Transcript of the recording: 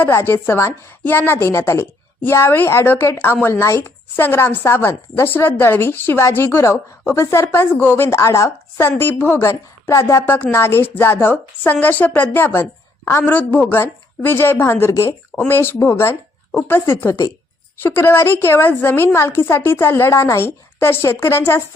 राजेश चव्हाण यांना देण्यात आले. यावेळी ॲडव्होकेट अमोल नाईक, संग्राम सावंत, दशरथ दळवी, शिवाजी गुरव, उपसरपंच गोविंद आढाव, संदीप भोगन, प्राध्यापक नागेश जाधव, संघर्ष प्रज्ञावंत अमृत भोगन, विजय भांदुर्गे, उमेश भोगन उपस्थित होते. शुक्रवारी केवळ जमीन मालकीसाठीचा लढा नाही, तर शेतकऱ्यांच्या